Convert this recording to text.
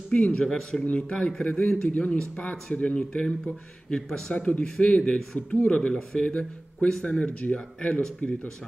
Spinge verso l'unità i credenti di ogni spazio, di ogni tempo, il passato di fede, il futuro della fede. Questa energia è lo Spirito Santo.